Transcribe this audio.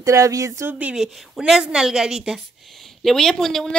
Travieso bebé. Unas nalgaditas. Le voy a poner unas.